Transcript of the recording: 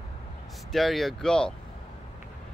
So there you go.